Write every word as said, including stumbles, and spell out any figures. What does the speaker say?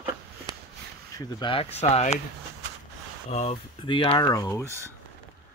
To the back side of the R Os.